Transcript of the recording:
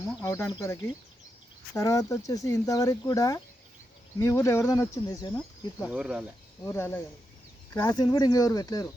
అవటానికి కొరకి. తర్వాత వచ్చేసి ఇంతవరకు కూడా మీ ఊర్లో ఎవరిదైనా వచ్చింది సేను ఇట్లా? ఎవరు రాలే. ఎవరు రాలే కదా. క్రాసింగ్ కూడా ఇంకెవరు పెట్టలేరు.